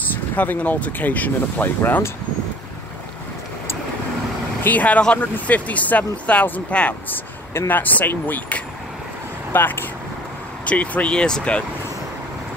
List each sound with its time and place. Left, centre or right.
0.4 s speech: left
4.6 s speech: left
10.6 s speech: centre